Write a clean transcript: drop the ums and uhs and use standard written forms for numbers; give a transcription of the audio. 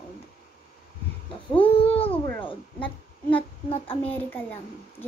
The whole world. Not America lang.